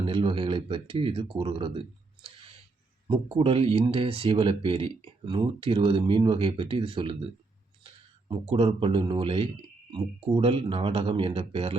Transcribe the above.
நெல் வகைகளை பற்றி இது கூறுகிறது. முக்கூடல் இன்றைய சீவலப்பேரி 120 மீன் வகையை பற்றி இது சொல்லுது. முக்கூடற் பள்ளு நூலை முக்கூடல் நாடகம் என்ற பெயரில்.